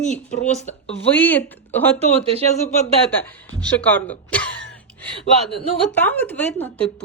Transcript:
Ні, просто вид, готовте, зараз упадете. Шикарно. Ладно, ну от там от видно, типу.